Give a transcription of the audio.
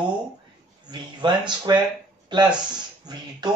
V1 square plus V2.